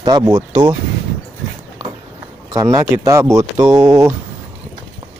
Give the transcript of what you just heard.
Kita butuh.